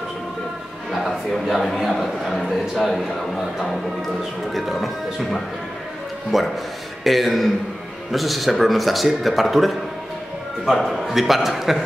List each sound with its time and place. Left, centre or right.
0.9 s a man's voice: centre